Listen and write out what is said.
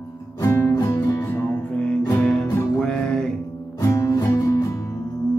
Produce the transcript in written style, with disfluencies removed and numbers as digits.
Something in the way.